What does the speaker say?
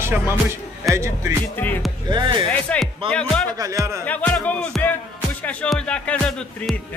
Chamamos é de Tri. De Tri. É isso aí. E agora vamos ver os cachorros da casa do Tri.